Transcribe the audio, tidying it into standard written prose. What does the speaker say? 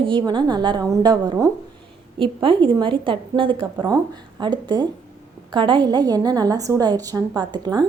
ஈவனாக நல்லா ரவுண்டாக வரும். இப்போ இது மாதிரி தட்டினதுக்கப்புறம் அடுத்து கடாயில் எண்ணெய் நல்லா சூடாயிருச்சான்னு பார்த்துக்கலாம்.